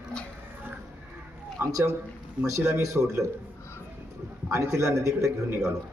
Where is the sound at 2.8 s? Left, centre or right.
Right.